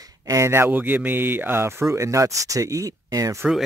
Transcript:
And that will give me fruit and nuts to eat and fruit.